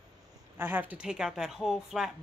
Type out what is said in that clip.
I have to take out that whole flat